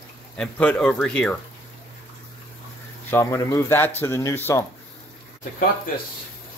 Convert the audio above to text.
and put over here. So I'm going to move that to the new sump. To cut this